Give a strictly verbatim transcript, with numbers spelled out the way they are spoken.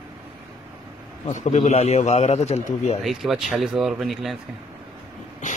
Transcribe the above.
उसको भी बुला लिया, भाग रहा था, चल तू भी आ। इसके बाद छियालीस हजार रुपये निकले हैं इसके।